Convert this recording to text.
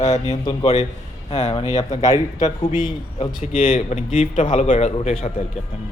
নিয়ন্ত্রণ করে। হ্যাঁ, মানে আপনার গাড়িটা খুবই হচ্ছে গিয়ে মানে গ্রিপটা ভালো করে রোডের সাথে আর কি আপনার।